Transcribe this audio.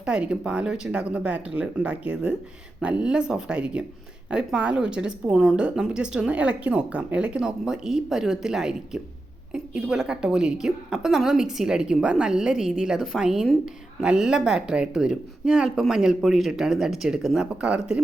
സോഫ്റ്റായിരിക്കും. പാലൊഴിച്ചുണ്ടാക്കുന്ന ബാറ്ററിൽ ഉണ്ടാക്കിയത് നല്ല സോഫ്റ്റായിരിക്കും. അപ്പോൾ ഈ പാലൊഴിച്ചിട്ട് സ്പൂൺ കൊണ്ട് നമുക്ക് ജസ്റ്റ് ഒന്ന് ഇളക്കി നോക്കാം. ഇളക്കി നോക്കുമ്പോൾ ഈ പരുവത്തിലായിരിക്കും, ഇതുപോലെ കട്ട പോലെ ഇരിക്കും. അപ്പോൾ നമ്മൾ മിക്സിയിലടിക്കുമ്പോൾ നല്ല രീതിയിൽ അത് ഫൈൻ നല്ല ബാറ്ററായിട്ട് വരും. ഞാൻ അല്പം മഞ്ഞൾപ്പൊടി ഇട്ടിട്ടാണ് ഇത് അടിച്ചെടുക്കുന്നത്. അപ്പോൾ കളർ.